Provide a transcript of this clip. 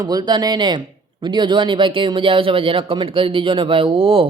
ભૂલતા નહીં ને. વિડીયો જોવાની ભાઈ કેવી મજા આવે છે ભાઈ, જરાક કમેન્ટ કરી દીજો ને ભાઈ. ઓ.